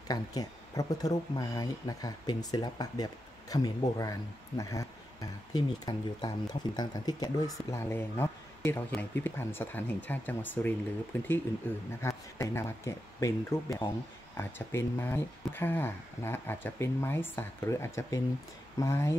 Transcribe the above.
การแกะพระพุทธรูปไม้นะคะเป็นศิลปะแบบเขมรโบราณนะคะ ที่มีกันอยู่ตามท้องถิ่นต่างๆ ที่แกะด้วยศิลาแรงเนาะที่เราเห็นในพิพิธภัณฑ์สถานแห่งชาติจังหวัดสุรินทร์หรือพื้นที่อื่นๆนะคะแต่นำมาแกะเป็นรูปแบบของอาจจะเป็นไม้ค่านะอาจจะเป็นไม้สักหรืออาจจะเป็นไม้